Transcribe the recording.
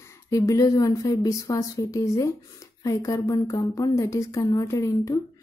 Ribulose 1,5 bisphosphate is a 5 carbon compound that is converted into